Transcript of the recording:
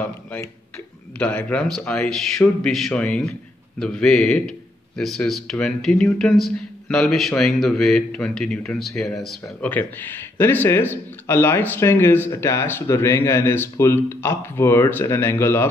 like diagrams, I should be showing the weight. This is 20 newtons, and I'll be showing the weight 20 newtons here as well. Okay, then it says a light string is attached to the ring and is pulled upwards at an angle of